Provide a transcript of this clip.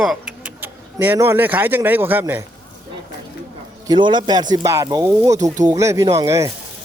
แน่นอนเลยขายจังไดกว่าครับเนี่ย กิโลละ80 บาทบอกโอ้ถูกๆเลยพี่น้องเอ้ย